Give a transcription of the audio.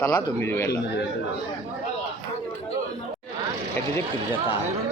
తలా 9,000. ఎంత చెప్పింది జత?